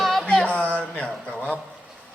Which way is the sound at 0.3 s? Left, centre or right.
Centre.